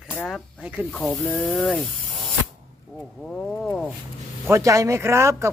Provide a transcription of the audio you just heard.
ครับ ให้ขึ้นขอบเลย โอ้โห พอใจไหมครับกับ